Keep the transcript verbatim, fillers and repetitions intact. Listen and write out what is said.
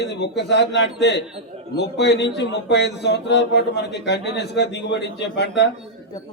ఇది ఒక్కసారి నాటితే ముప్పై నుంచి ముప్పై ఐదు సంవత్సరాల పాటు మనకి కంటిన్యూస్ గా దిగుబడి ఇచ్చే పంట.